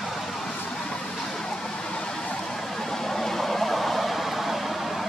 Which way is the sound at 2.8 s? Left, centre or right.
Centre.